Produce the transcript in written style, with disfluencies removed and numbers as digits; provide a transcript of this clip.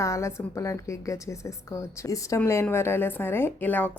చాలా simple and క్విక్గా చేసేసుకోవచ్చు. ఇష్టం లేని వారైనా సరే ఇలా.